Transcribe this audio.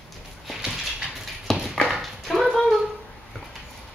Come on, Pongo.